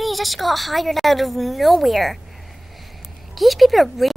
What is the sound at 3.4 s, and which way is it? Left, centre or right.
Speech, centre.